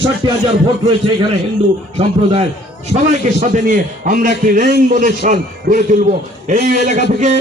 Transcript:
60,000 vote রয়েছে এখানে হিন্দু সম্প্রদায়ের, সবাইকে সাথে নিয়ে আমরা একটি রেইনবো নেশন গড়ে তুলব এই এলাকা থেকে।